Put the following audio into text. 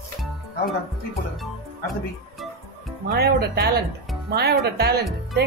அவ்வளோதான், தூக்கி போட்டுங்க. அடுத்த பி. மாயாவோட talent, மாயாவோட talent.